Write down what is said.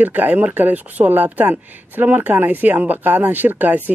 Shirka ay mar kale isku soo laabtaan, islamarkaana ay sii ambaqaadaan shirkaasi.